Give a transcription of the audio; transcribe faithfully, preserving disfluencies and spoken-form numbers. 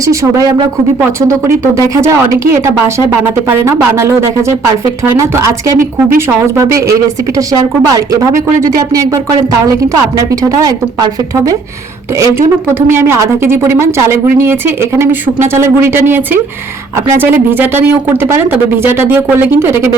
সবাই আমরা খুবই পছন্দ করি। তো দেখা যায় অনেকেই এটা বাসায় বানাতে পারে না, বানালেও দেখা যায় পারফেক্ট হয় না। তো আজকে আমি খুবই সহজভাবে এই রেসিপিটা শেয়ার করবো, আর এভাবে করে যদি আপনি একবার করেন তাহলে কিন্তু আপনার পিঠাটাও একদম পারফেক্ট হবে। তো এর জন্য প্রথমে আমি আধা কেজি পরিমাণ চালের গুঁড়ি নিয়েছি। এখানে আমি শুকনা চালের গুঁড়িটা নিয়েছি, আপনারা চাইলে ভিজাটা নিয়েও করতে পারেন, তবে ভিজাটা দিয়ে করলে কিন্তু এটাকে।